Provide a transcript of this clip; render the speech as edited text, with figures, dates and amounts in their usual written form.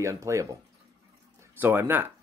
Unplayable. So I'm not.